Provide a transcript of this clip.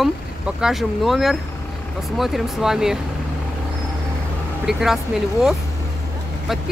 Покажем номер, посмотрим с вами прекрасный Львов.